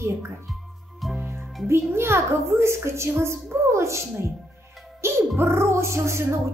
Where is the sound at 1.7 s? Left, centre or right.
Right.